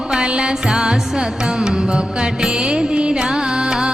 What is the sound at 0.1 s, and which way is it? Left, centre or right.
Music, centre.